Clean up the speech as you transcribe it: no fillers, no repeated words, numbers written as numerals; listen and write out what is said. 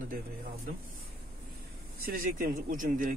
Devreye aldım. Sileceklerimizin ucunu direkt.